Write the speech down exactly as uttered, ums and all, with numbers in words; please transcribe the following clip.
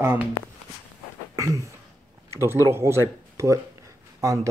Um, those little holes I put on the